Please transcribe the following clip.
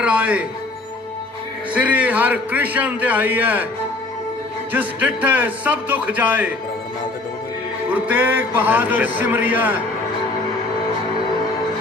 رائے، سری ہر کرشن دھیائیے، جس ڈٹھے سب دکھ جائے۔ گرو تیغ بہادر سمریے۔